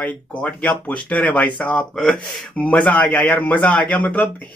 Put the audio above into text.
My God, क्या poster है भाई साहब, मजा आ गया यार, मजा आ गया। मतलब।